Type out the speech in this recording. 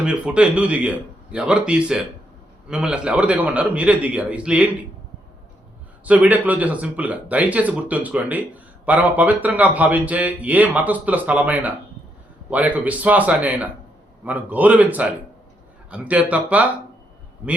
మీరు ఫోటో ఎందుకు దిగారు? ఎవరు తీశారు? మిమ్మల్ని అసలు ఎవరు దిగమన్నారు? మీరే దిగారు? అసలు ఏంటి? So video close చేస్తాను సింపుల్గా. దయచేసి గుర్తుంచుకోండి, పరమ పవిత్రంగా భావించే ఏ మతస్థుల స్థలమైనా వారి యొక్క విశ్వాసాన్ని అయినా మనం గౌరవించాలి, అంతే తప్ప. మీ